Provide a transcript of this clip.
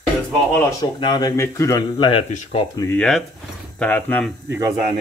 Ez a halasoknál meg még külön lehet is kapni ilyet, tehát nem igazán.